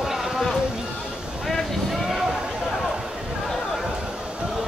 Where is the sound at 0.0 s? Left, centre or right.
Centre.